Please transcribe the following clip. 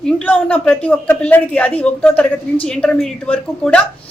ఇంట్లో ఉన్న ప్రతి ఒక్క పిల్లడికి, అది 1వ తరగతి నుంచి ఇంటర్మీడియట్ వరకు కూడా.